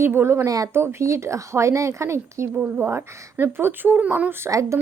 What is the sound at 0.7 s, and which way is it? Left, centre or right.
Speech, right.